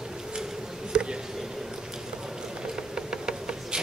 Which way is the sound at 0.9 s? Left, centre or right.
Right.